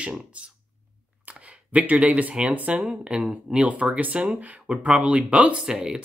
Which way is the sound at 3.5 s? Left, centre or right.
Right.